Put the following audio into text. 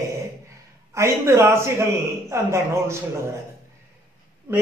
5 ராசிகள் அந்த நூல் சொல்லுகிறது.